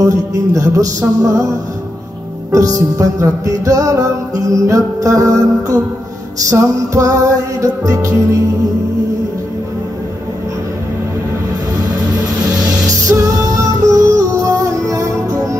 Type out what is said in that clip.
Indah bersama tersimpan rapi dalam ingatanku sampai detik ini. Semua yang ku